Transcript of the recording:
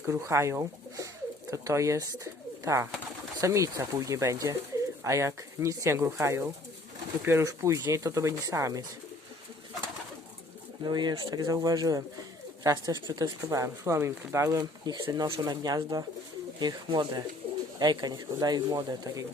Gruchają, to to jest ta samica później będzie, a jak nic nie gruchają, dopiero już później, to to będzie samiec. No i już tak zauważyłem. Raz też przetestowałem. Szłam im podałem, niech se noszą na gniazdo, niech młode jajka niech podają młode, tak jak.